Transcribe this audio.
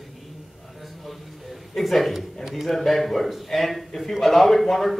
Exactly, and these are bad words. And if you allow it one or